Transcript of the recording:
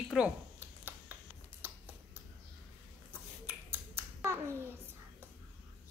Crow.